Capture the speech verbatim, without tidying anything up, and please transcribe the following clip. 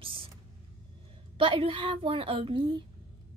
But I do have one of me.